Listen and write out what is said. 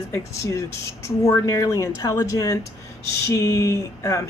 She's extraordinarily intelligent. She